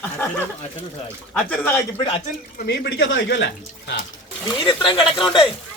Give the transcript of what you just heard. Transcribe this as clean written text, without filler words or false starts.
അച്ഛനും സഹായിക്കും. അച്ഛനെ സഹായിക്കും. അച്ഛൻ മീൻ പിടിക്കാൻ സഹായിക്കും അല്ലേ? മീൻ ഇത്രയും കിടക്കണോണ്ടേ.